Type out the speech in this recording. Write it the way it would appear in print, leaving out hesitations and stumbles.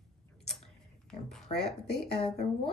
And prep the other one.